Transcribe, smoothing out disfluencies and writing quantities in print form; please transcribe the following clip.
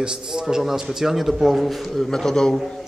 Jest stworzona specjalnie do połowów metodą